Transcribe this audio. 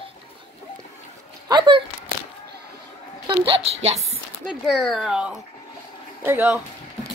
Harper! Come touch. Yes. Good girl. There you go.